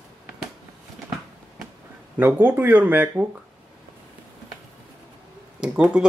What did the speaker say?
Now go to your MacBook, go to the